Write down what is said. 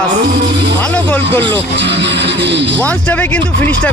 ভালো গোল করলো, ওয়ান স্টেপে কিন্তু ফিনিশটা।